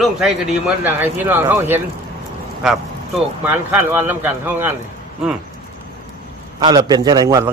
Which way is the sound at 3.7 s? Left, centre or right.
Centre.